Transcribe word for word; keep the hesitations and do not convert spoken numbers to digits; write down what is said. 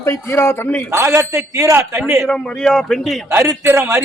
தீரா தண்ணீர். தாகத்தை தீரா தண்ணீர். தரித்திரம் அறியா பெண்டி. தரித்திரம்.